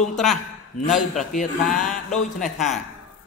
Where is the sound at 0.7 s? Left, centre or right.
Left.